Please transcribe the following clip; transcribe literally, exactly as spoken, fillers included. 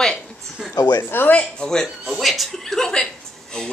Wit. A wit. A wit. A wit. A wit. A wit.